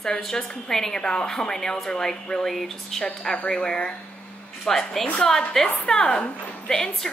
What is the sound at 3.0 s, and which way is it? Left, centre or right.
A woman's voice, left.